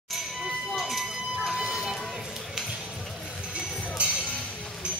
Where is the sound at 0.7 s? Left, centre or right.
Centre.